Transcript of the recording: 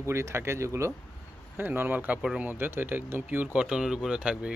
উপরই থাকে যেগুলো, হ্যাঁ, নর্মাল কাপড়ের মধ্যে। তো এটা একদম পিওর কটনের উপরে থাকবে।